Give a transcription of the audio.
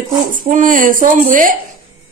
Spoon சோம்பு.